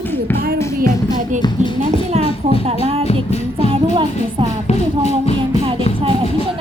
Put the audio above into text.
ถือป้ายโรงเรียนค่ะเด็กหญิงนันทิลาโคตาลาเด็กหญิงจารุวรรณอุษาผู้ถือธงโรงเรียนค่ะเด็กชายอภิช